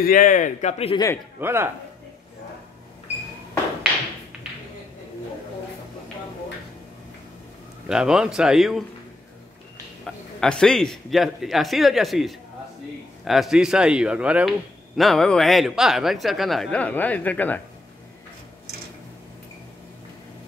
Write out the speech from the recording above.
E Hélio. Capricha, gente. Vai lá. Gravando, saiu. Assis? Assis ou de Assis? Assis. Assis saiu. Agora é o... Não, é o Hélio. Ah, vai de sacanagem. Não, vai de sacanagem.